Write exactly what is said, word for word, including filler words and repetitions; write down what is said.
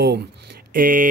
Eh,